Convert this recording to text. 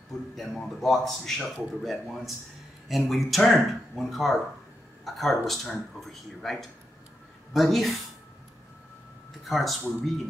Put them on the box, you shuffle the red ones, and when you turned one card, a card was turned over here, right? But if the cards were really